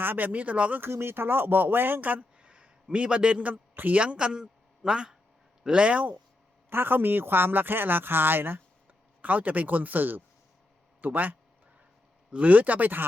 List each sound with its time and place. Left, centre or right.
0.0 s speech: right
0.3 s a man's voice: right
0.8 s speech: right
2.4 s a sound: right
2.9 s a man's voice: right
3.5 s a man's voice: right
4.0 s a woman's voice: centre
6.7 s speech: right
9.2 s speech: right